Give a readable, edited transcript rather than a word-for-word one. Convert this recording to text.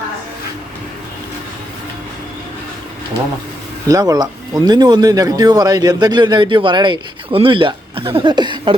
എല്ലാം കൊള്ളാം. ഒന്നിനും ഒന്ന് നെഗറ്റീവ് പറയില്ല. എന്തെങ്കിലും ഒരു നെഗറ്റീവ് പറയണേ. ഒന്നുമില്ല.